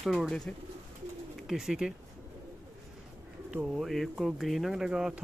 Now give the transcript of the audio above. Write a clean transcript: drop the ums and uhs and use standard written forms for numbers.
उड़े थे किसी के, तो एक को ग्रीन रंग लगा था।